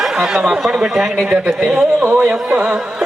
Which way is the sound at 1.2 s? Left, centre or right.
Right.